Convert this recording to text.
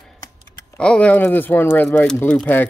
All down to this one red, white, and blue pack.